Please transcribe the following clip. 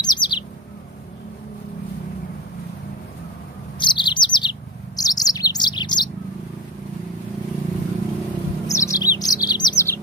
(no speech)